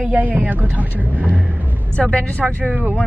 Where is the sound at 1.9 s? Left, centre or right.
Left.